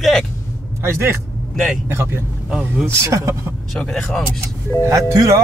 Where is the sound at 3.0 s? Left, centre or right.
Right.